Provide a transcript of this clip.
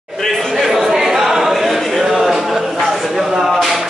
Vedem la.